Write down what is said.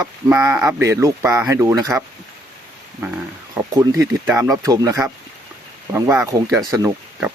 มาอัปเดตลูกปลาให้ดูนะครับ มาขอบคุณที่ติดตามรับชมนะครับ หวังว่าคงจะสนุกกับ